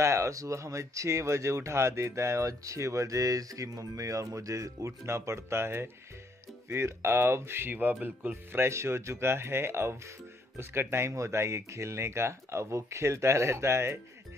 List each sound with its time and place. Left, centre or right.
0.0 s speech: right
7.7 s speech: right
8.6 s speech: right